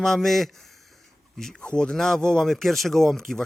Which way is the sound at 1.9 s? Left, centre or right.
Centre.